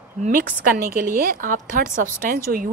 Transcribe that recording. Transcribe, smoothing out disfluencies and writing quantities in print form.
Mix करने के लिए आप थर्ड सब्सटेंस जो यूज।